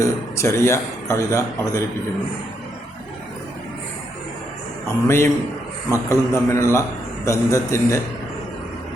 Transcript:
ചെറിയ കവിത അവതരിപ്പിക്കുന്നു. അമ്മയും മക്കളും തമ്മിലുള്ള ബന്ധത്തിന്റെ.